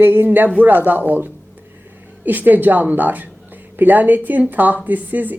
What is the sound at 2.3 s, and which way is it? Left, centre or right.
A woman's voice, right.